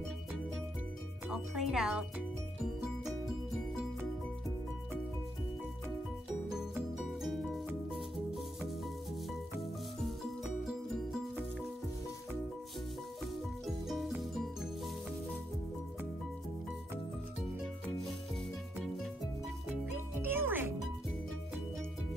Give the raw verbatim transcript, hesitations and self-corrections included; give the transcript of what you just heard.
All played out. What are you doing?